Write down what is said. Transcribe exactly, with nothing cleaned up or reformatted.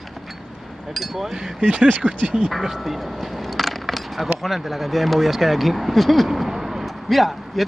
Y tres cuchillos, tío. Acojonante la cantidad de movidas que hay aquí. Mira, yo.